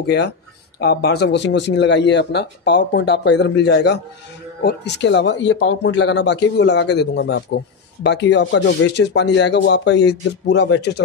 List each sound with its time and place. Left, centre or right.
0.0 s speech: left